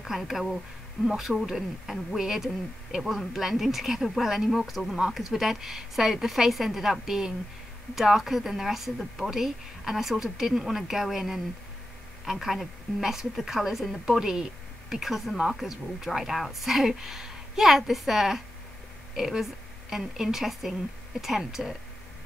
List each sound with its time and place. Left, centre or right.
0.0 s a woman's voice: centre